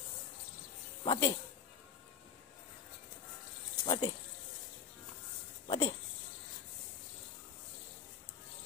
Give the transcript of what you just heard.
待て。待て。待て。